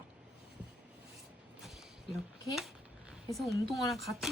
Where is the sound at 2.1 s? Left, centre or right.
Centre.